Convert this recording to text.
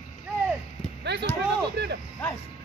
Nice one, Brenda. Go, Brenda. Nice.